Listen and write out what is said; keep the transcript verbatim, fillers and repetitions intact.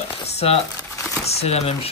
Ça, c'est la même chose.